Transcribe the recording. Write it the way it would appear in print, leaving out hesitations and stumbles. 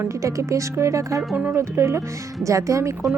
ঘন্টিটাকে press করে রাখার অনুরোধ রইল, যাতে আমি কোনো